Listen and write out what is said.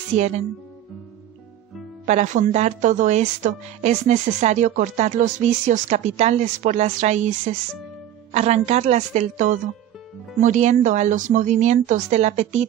Para fundar todo esto es necesario cortar los vicios capitales por las raíces, arrancarlas del todo, muriendo a los movimientos del apetito.